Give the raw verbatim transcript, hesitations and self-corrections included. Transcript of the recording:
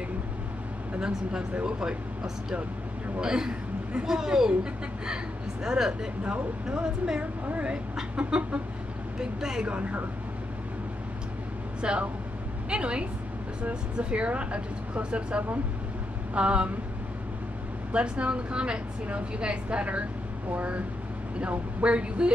And then sometimes they look like a stud. You're like, whoa, is that a, no, no, that's a mare. All right. Big bag on her. So, anyways, this is Zafira. I did some close-ups of them. Um, let us know in the comments, you know, if you guys got her, or, you know, where you live.